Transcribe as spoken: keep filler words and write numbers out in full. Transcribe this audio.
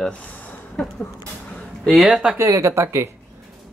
¿Y esta qué que está aquí?